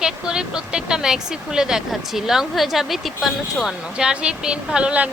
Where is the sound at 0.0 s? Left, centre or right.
Centre.